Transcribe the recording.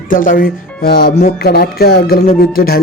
তেলটা আমি মোটকা আটকা গ্যালনের ভিতরে ঢাইলা।